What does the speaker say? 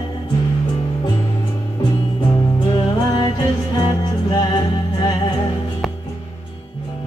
Well, I just had to laugh.